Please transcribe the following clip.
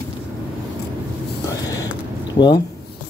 Well,